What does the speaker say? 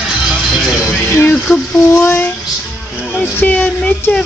You good boy. I did.